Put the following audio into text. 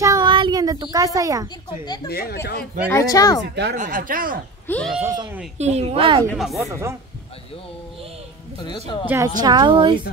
¿Echado a alguien de tu casa ya? Sí. Bien, a Chao. ¿A Chao? A Chao. Iguales. Son. Ya, Chao.